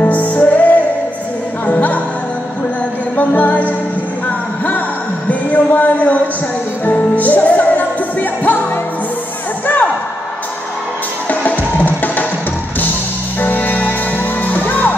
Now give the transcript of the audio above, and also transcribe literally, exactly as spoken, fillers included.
Show some love to be a pause. Let's go. Yo.